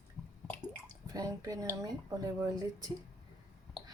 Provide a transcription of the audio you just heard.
Frying প্যানে আমি olive oil দিচ্ছি।